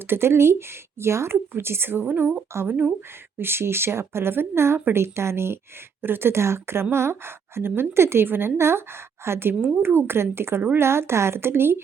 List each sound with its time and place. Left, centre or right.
0.0 s a woman's voice: right